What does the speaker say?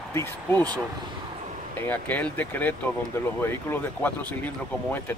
Dispuso en aquel decreto donde los vehículos de 4 cilindros como este